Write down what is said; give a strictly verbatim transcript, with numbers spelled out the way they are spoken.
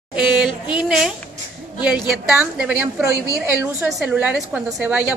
El I N E y el IETAM deberían prohibir el uso de celulares cuando se vaya.